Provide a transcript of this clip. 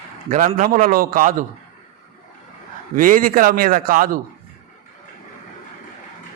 గ్రంథములలో కాదు, వేదికల మీద కాదు.